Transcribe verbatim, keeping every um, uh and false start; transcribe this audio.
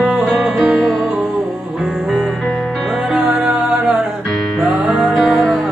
हो हो।